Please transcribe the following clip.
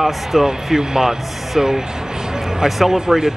Last few months. So I celebrated